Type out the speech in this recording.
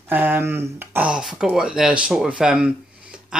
Oh, I forgot what the sort of.